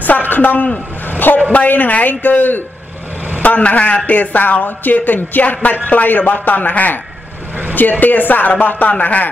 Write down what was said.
សត្វក្នុងភព3នឹងឯង គឺតណ្ហាទាសោ ជាកញ្ជះដាច់ថ្លៃរបស់តណ្ហា ជាទាសៈរបស់តណ្ហា។